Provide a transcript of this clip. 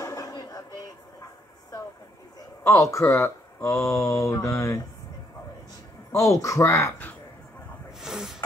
Doing updates, it's so confusing. Oh crap. Oh dang. Oh crap.